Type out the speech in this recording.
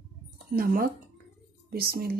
नमक। बिस्मिल्लाह।